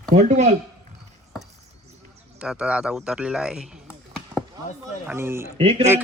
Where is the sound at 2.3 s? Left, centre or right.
Centre.